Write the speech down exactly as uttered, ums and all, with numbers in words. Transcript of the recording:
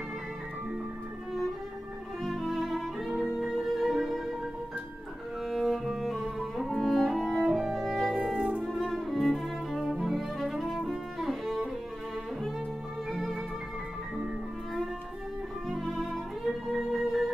(no speech)